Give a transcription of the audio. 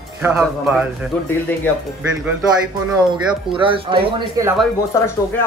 क्या बात है, तो डील देंगे आपको। बिल्कुल। तो आईफोन हो गया पूरा स्टॉक। आईफोन इसके अलावा भी बहुत सारा स्टॉक है।